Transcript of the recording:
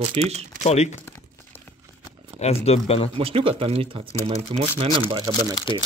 Is. Csalik. Ez döbbenet. Most nyugodtan nyithatsz momentumot, mert nem baj, ha bemegy.